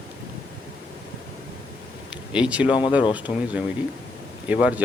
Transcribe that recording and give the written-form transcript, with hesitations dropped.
এই ছিল আমাদের অষ্টমীর রেমেডি। এবার।